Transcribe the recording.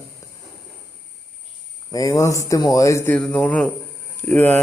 May മാസത്തെ 3200 രൂപയാണ്.